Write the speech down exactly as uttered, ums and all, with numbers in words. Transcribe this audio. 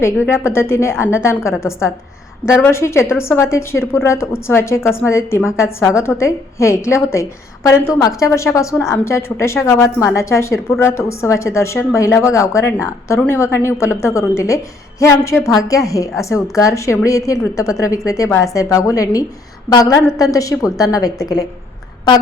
वेगवेगळ्या पद्धतीने अन्नदान करत असतात. दरवर्षी चैत्रोत्सवातील शिरपूर रथ उत्सवाचे कसमध्ये दिमाखात स्वागत होते हे ऐकले होते, परंतु मागच्या वर्षापासून आमच्या छोट्याशा गावात मानाच्या शिरपूर रथ उत्सवाचे दर्शन महिला व गावकऱ्यांना तरुण युवकांनी उपलब्ध करून दिले, हे आमचे भाग्य आहे, असे उद्गार शेमळी येथील वृत्तपत्र विक्रेते बाळासाहेब बागुल यांनी बागलाण वृत्तांतशी बोलताना व्यक्त केले.